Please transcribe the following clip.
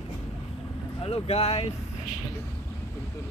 Halo guys.